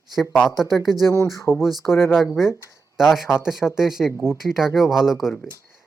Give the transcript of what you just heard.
সে পাতাটাকে যেমন সবুজ করে রাখবে, তার সাথে সাথে সে গুটিটাকেও ভালো করবে।